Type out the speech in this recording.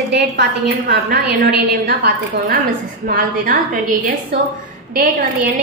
Date பார்த்தீங்கன்னு அப்படின்னா என்னுடைய நேம் தான் பார்த்துக்கோங்க, மிஸ்ஸஸ் மாலதி தான், 28 years. So date வந்து என்ன.